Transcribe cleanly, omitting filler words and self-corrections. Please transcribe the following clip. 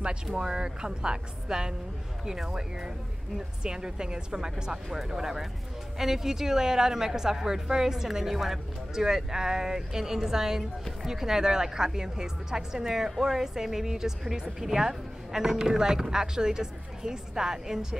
Much more complex than, you know, what your standard thing is from Microsoft Word or whatever. And if you do lay it out in Microsoft Word first and then you want to do it in InDesign, you can either like copy and paste the text in there, or say maybe you just produce a PDF and then you like actually just paste that into